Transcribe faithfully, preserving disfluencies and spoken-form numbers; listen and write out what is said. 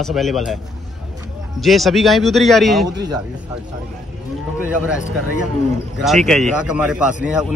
Available है। ये सभी गायें भी उधर ही जा रही है? हाँ, उधर ही जा रही है सारी सारी, क्योंकि जब रेस्ट कर रही है। ठीक है जी। ग्राहक हमारे पास नहीं है।